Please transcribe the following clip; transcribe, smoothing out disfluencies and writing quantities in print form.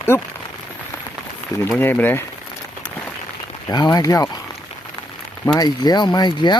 อึ๊บ ตัวนี้บ่ใหญ่ไปไหน เดี๋ยวมาอีกแล้ว มาอีกแล้ว มาอีกแล้